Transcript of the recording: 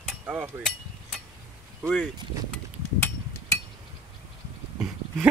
Ama hui. Hui.